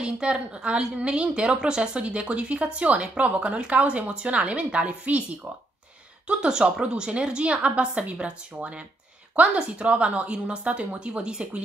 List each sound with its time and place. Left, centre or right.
0.0 s a woman's voice: centre
6.2 s a woman's voice: right